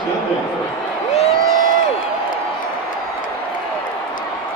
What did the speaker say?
Sunday.